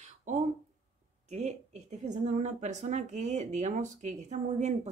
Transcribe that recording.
O que estés pensando en una persona que, digamos, que está muy bien.